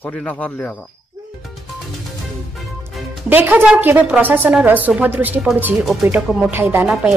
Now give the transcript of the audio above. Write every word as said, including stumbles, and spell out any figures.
କରି ନ ପାରିଲି ଆଗା। ଦେଖାଯାଉ କେବେ ପ୍ରଶାସନର ଶୁଭ ଦୃଷ୍ଟି ପଡୁଛି ଓ ପେଟକୁ ମୁଠାଇ ଦାନା ପାଇଁ।